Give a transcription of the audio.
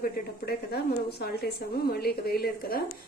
పెట్టేటప్పుడే కదా మనం సాల్ట్ వేసాము, మళ్ళీ ఇక వేయలేదు కదా.